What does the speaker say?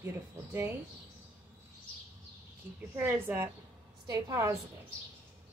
Beautiful day. Keep your prayers up. Stay positive.